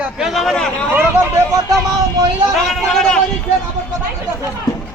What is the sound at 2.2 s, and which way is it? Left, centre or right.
Speech, right.